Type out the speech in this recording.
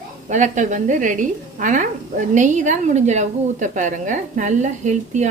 வதக்கல் வந்து ரெடி. ஆனால் நெய் தான் முடிஞ்ச அளவுக்கு ஊற்ற பாருங்க. நல்ல ஹெல்த்தியான.